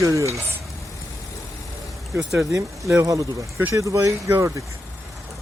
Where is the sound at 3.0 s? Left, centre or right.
Right.